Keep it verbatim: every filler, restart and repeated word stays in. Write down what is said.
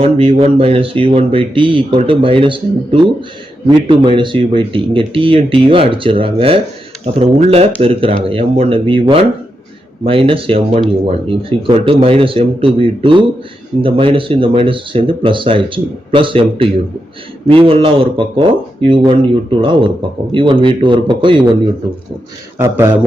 One V one minus U one by T equal to minus M two V two minus U by T. இங்கே டீயும் டீயும் அடிச்சிடுறாங்க. அப்புறம் உள்ள பெருக்குறாங்க. M one V one minus M one U one equal to minus M two V two. இந்த minus இந்த minus சேர்ந்து plus ஆயிடுச்சு, plus M two U two. V ஒன்லாம் ஒரு பக்கம், you one you டூலாம் ஒரு பக்கம், we one we do ஒரு பக்கம், you one you two பக்கம். அப்போ.